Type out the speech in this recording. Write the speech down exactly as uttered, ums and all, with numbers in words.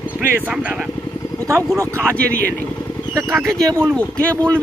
Press আপনারা, কোথাও কোনো কাজের ইয়ে নেই। তা কাকে যে বলবো, কে বলবে?